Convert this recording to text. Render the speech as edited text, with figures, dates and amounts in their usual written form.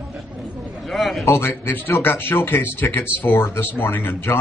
Oh, they've still got showcase tickets for this morning, and John.